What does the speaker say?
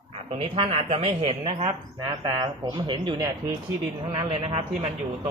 ตรงนี้ท่านอาจจะไม่เห็นนะครับนะแต่ผมเห็นอยู่เนี่ยคือขี้ดินทั้งนั้นเลยนะครับ ที่มันอยู่ตรง